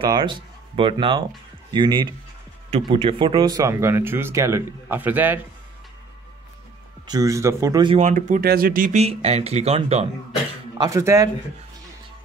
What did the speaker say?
Avatars, but now you need to put your photos, so I'm gonna choose gallery. After that, choose the photos you want to put as your DP and click on done. After that,